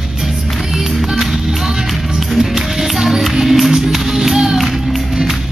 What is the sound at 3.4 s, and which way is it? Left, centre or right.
Music, centre.